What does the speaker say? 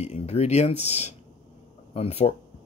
Ingredients.